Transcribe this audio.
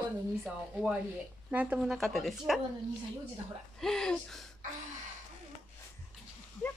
の兄さん終わりへ。なんともなかったですか？の兄さん4時だほら。